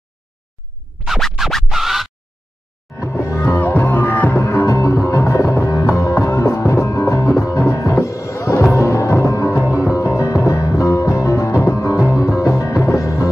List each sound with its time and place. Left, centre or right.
1.0 s music: centre
3.2 s music: left
3.5 s music: left
4.4 s music: left